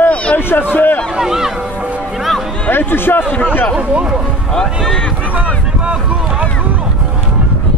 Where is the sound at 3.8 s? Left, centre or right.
Right.